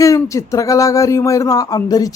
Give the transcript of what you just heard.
ചിത്രകലാകാരിയുമായിരുന്ന അന്തരിച്ച.